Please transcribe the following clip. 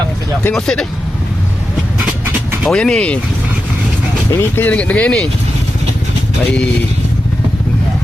Tengok set dia. Oh, yang ni. Ini kerja dengan yang ni. Baik.